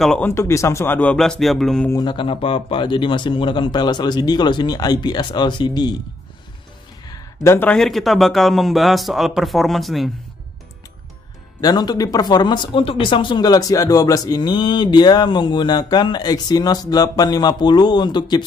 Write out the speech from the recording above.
Kalau untuk di Samsung A12 dia belum menggunakan apa-apa, jadi masih menggunakan PLS LCD, kalau sini IPS LCD. Dan terakhir kita bakal membahas soal performance nih. Dan untuk di performance, untuk di Samsung Galaxy A12 ini dia menggunakan Exynos 850 untuk chip.